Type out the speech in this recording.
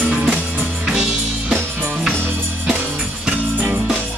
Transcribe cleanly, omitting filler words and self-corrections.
(no speech)